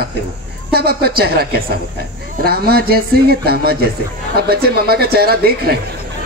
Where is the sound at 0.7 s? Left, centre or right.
Right.